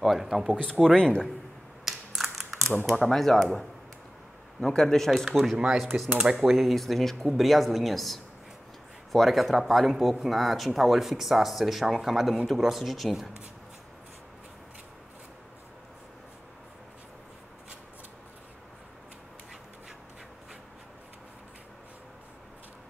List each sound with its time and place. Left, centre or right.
0.0 s speech: centre
0.9 s speech: centre
1.9 s typing: centre
3.0 s speech: centre
4.6 s speech: centre